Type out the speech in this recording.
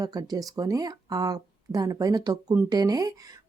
Cut చేసుకొని దానిపైన తొక్కుంటేనే.